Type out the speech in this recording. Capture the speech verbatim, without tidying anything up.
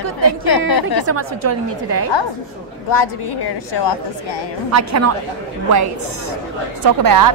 Good, thank you. Thank you so much for joining me today. Oh, glad to be here to show off this game. I cannot wait to talk about.